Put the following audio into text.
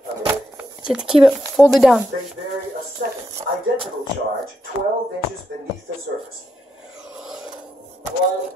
You have to keep it folded down. They bury a second identical charge 12 inches beneath the surface.